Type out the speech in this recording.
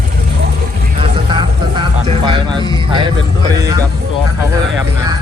Staff ปั่นไฟมาใช้เป็น pre กับตัว power amp นะ